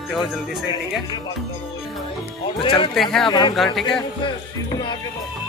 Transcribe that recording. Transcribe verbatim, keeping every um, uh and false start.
हो जल्दी से, ठीक है। तो चलते हैं अब हम घर, ठीक है।